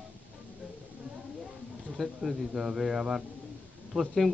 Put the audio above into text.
Set করে দিতে হবে। আবার পোস্টিং।